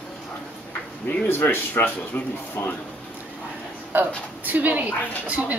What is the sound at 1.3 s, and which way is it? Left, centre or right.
Speech, left.